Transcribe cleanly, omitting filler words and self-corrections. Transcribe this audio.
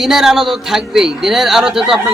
দিনের আলো তো থাকবেই, দিনের আলোতে তো আপনার।